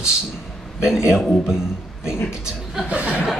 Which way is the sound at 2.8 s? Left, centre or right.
Right.